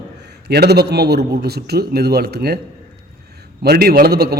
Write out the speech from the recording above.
இடது பக்கமாக ஒரு 3 சுற்று மெதுவாக அழுத்துங்க. மறுபடியும் வலது பக்கமாக.